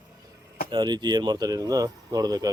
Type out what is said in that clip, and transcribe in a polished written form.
ಯಾವ ರೀತಿ ಏನು ಮಾಡ್ತಾರೆ ಅನ್ನೋದನ್ನ ನೋಡಬೇಕಾಗುತ್ತೆ.